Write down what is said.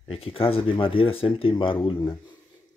É que casa de madeira sempre tem barulho, né?